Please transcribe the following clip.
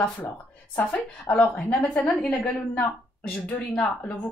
La flore. صافي. Alors هنا مثلا الا قالوا لنا جبدوا لينا le.